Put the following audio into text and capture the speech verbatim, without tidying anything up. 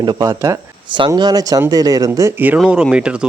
பார்த்தா சங்கான சந்தையிலிருந்து இருநூறு மீட்டர்.